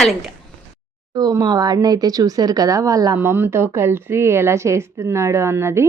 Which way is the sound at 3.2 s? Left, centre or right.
Right.